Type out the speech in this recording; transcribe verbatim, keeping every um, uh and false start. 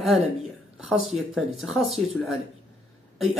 العالمية، الخاصية الثالثة خاصية العالمية، أي.